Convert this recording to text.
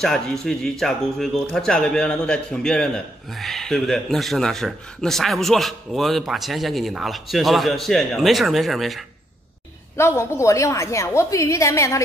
嫁鸡随鸡，嫁狗随狗，她嫁给别人了，都得听别人的，哎，对不对？那是那是，那啥也不说了，我把钱先给你拿了。行行行，谢谢你啊。没事没事没事。老公不给我零花钱，我必须得卖他的。